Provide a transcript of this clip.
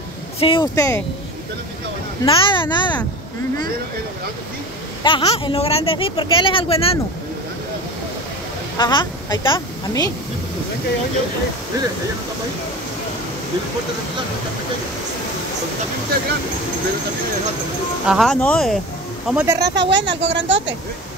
Sí, usted. Usted no picaba nada. Nada, nada. Pero en lo grande sí. Ajá, en lo grande sí, porque él es algo enano. Ajá, ahí está, a mí. Sí, porque mire, ella no está bajita. Tiene fuerte regular, no está pequeña. Porque también usted es grande, pero también es alto. Ajá, no, somos de raza buena, algo grandote.